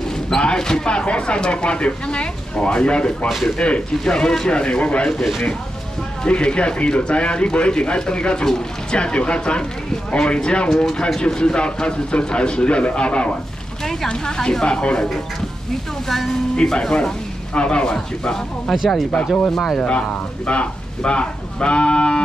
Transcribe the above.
来，100块送都看到。哦，阿姨还袂看到，欸，真正好食呢，我无爱骗你。你摕起来鼻就知影，你无一定爱转去到厝食著较知。哦，你这样闻闻看就知道它是真材实料的鸭肉丸。我跟你讲，它还有 100块来的。鱼肚跟 100块，鸭肉丸100。那下礼拜就会卖了啦。 100，100，100。